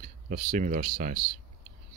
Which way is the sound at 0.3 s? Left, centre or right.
Right.